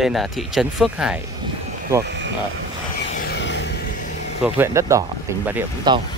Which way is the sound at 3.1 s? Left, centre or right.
Left.